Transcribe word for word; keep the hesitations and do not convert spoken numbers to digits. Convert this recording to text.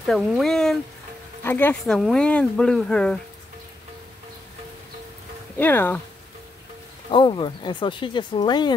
The wind, I guess the wind blew her, you know, over. And so she just laying.